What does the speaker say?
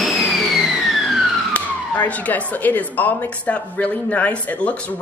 All right, you guys, so it is all mixed up really nice. It looks